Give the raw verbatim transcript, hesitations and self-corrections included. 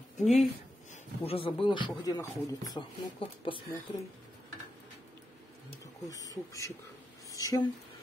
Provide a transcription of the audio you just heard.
Дней уже забыла, что где находится. Ну-ка, посмотрим. Вот такой супчик. С чем?